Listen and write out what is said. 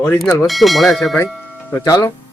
Original વસ્તુ મળે છે ભાઈ. તો ચાલો.